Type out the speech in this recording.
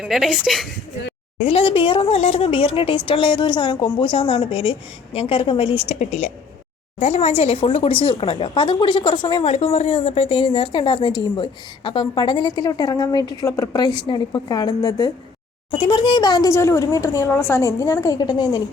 Taste. ഇതിലത് ബിയറൊന്നും അല്ലായിരുന്നു, ബിയറിന്റെ ടേസ്റ്റുള്ള ഏതോ ഒരു സാധനം, കൊമ്പൂച്ചാന്നാണ് പേര്. ഞങ്ങൾക്കാർക്കും വലിയ ഇഷ്ടപ്പെട്ടില്ല. എന്തായാലും വാങ്ങിച്ചല്ലേ, ഫുള്ള് കുടിച്ച് തീർക്കണമല്ലോ. അപ്പോൾ അതും കുടിച്ച് കുറച്ച് സമയം വളിപ്പം പറഞ്ഞ് നിന്നപ്പോഴത്തേന് നേരത്തെ ഉണ്ടായിരുന്ന ടീം പോയി. അപ്പം പടനിലത്തിലോട്ട് ഇറങ്ങാൻ വേണ്ടിയിട്ടുള്ള പ്രിപ്പറേഷനാണ് ഇപ്പോൾ കാണുന്നത്. സത്യം പറഞ്ഞാൽ ഈ ബാൻഡേജ് പോലെ 1 മീറ്റർ നീളമുള്ള സാധനം എന്തിനാണ് കൈ കിട്ടുന്നതെന്ന് എനിക്ക്.